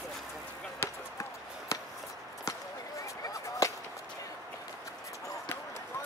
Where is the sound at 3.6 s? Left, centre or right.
Left.